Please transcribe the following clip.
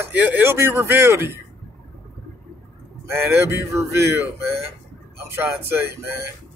It'll be revealed to you. Man, it'll be revealed, man. I'm trying to tell you, man.